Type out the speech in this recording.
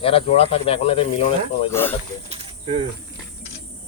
এরা জোড়া থাকবে, এখন এদের মিলনের সময় জোড়া থাকবে।